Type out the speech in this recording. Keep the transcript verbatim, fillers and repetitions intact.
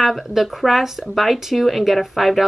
Have the Crest, buy two and get a five dollar.